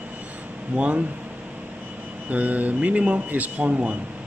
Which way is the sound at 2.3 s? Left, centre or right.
Right.